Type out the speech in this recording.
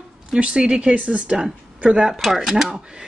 Your CD case is done for that part. Now,